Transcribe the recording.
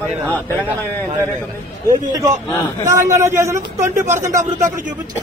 తెలంగాణ ఎంత రేటు ఉంది? ఇదిగో, తెలంగాణ చేసిన 20% అభివృద్ధి అక్కడ చూపించు.